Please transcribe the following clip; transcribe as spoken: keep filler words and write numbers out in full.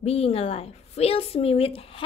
Being alive fills me with